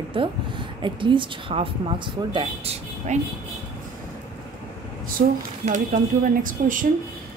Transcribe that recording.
The at least half marks for that. Fine. So now we come to our next question.